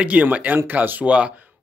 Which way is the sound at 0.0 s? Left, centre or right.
Right.